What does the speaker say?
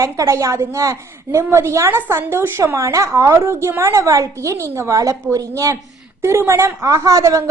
கிடையாதுங்க. நிம்மதியான சந்தோஷமான ஆரோக்கியமான வாழ்க்கையை நீங்க வாழ போறீங்க. திருமணம் ஆகாதவங்க.